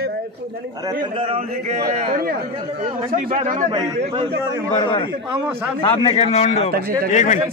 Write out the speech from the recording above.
अरे तंगाराम जी के। बराबर। साहब ने कहना, एक मिनट।